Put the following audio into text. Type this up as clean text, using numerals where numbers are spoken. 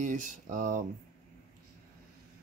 These.